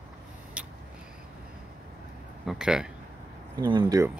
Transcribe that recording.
Okay, I think I'm going to do it